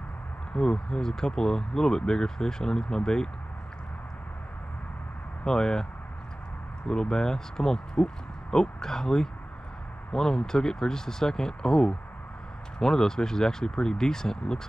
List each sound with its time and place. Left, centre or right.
0.5 s speech: centre
5.4 s speech: centre
6.9 s speech: centre